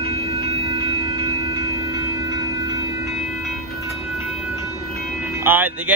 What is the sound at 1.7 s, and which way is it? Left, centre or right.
Train, centre.